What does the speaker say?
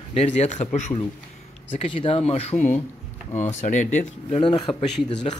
ډېر زیات خپه شولو، ځکه چې دا ماشوم سړی ډېر لړنه خپه شي، د زړه.